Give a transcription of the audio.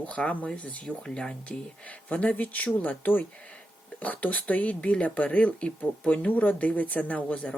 Духами з Юхляндії. Вона відчула той, хто стоїть біля перил і понуро дивиться на озеро.